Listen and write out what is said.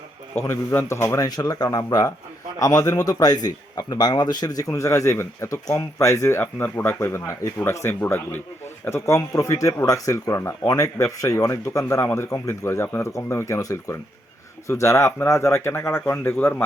কখনো বিভ্রান্ত হবে না ইনশাল্লাহ, কারণ আমরা আমাদের মতো প্রাইজে আপনি বাংলাদেশের যে কোনো জায়গায় যাবেন, এত কম প্রাইজে আপনার প্রোডাক্ট পাবেন না। এই প্রোডাক্ট, সেম প্রোডাক্টগুলি এত কম প্রফিটে প্রোডাক্ট সেল করে না। অনেক ব্যবসায়ী, অনেক দোকানদার আমাদের কমপ্লেন করে যে আপনারা এত কম দামে কেন সেল করেন। সো আপনারা যারা কেনাকাটা করেন রেগুলার।